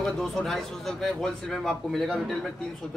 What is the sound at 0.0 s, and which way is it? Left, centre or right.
Speech, centre.